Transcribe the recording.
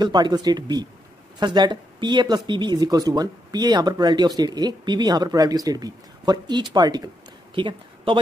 Particle state B such that PA plus PB is equals to 1। PA यहाँ पर probability of state A, PB यहाँ पर probability of state B for each particle, ठीक है। तो।